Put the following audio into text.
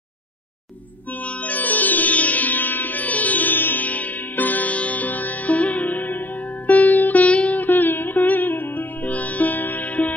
(no speech)